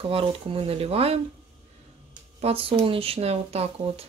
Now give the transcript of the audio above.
Сковородку мы наливаем подсолнечное вот так вот.